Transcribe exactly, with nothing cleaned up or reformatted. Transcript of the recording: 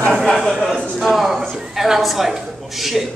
Um, and I was like, well, shit.